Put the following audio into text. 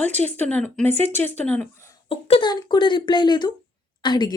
Call చేస్తున్నాను, message చేస్తున్నాను, ఒక్కదానికి కూడా రిప్లై లేదు అడిగి.